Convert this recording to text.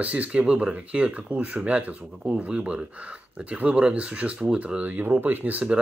Российские выборы, какую сумятицу, какие выборы? Этих выборов не существует, Европа их не собирается.